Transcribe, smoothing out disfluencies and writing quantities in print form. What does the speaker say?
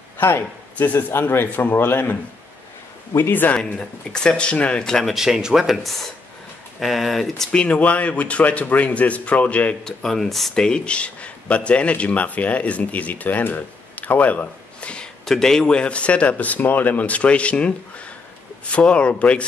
Hi, this is Andre from Rawlemon. We design exceptional climate change weapons. It's been a while we tried to bring this project on stage, but the energy mafia isn't easy to handle. However, today we have set up a small demonstration for our